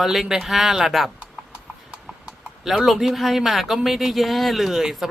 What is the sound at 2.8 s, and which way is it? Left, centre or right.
Speech, centre.